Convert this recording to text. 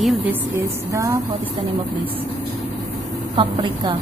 This is the, what is the name of this? Paprika.